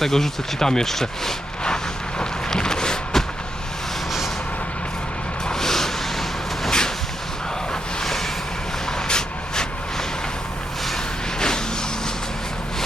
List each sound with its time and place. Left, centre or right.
0.0 s speech: centre
1.6 s vehicle: centre
5.5 s a sound: centre
8.0 s vehicle: centre
8.9 s vehicle: centre
11.3 s vehicle: centre